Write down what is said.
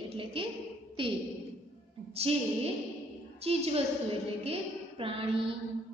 એટલે કે તે, જે ચીજવસ્તુ એટલે કે પ્રાણી.